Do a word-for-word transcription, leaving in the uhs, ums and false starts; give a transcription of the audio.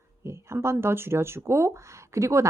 예, 한 번 더 줄여주고 그리고